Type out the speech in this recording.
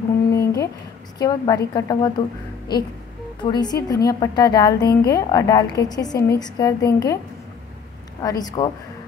भून लेंगे। उसके बाद बारीक कटा हुआ तो एक थोड़ी सी धनिया पत्ता डाल देंगे और डाल के अच्छे से मिक्स कर देंगे और इसको।